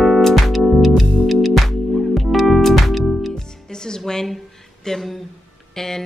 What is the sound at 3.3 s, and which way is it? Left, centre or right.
Music, left.